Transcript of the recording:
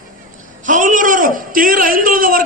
ಹಾವನೂರವರು ತೀರಾ ಹಿಂದುಳಿದ ವರ್ಗ.